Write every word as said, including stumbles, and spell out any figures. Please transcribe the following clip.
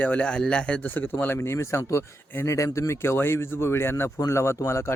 आलेल्या आहेत. जसं की तुम्हाला मी नेहमीच सांगतो, एनी टाईम तुम्ही केव्हाही विजूभाऊ भिडे यांना फोन लावा, तुम्हाला.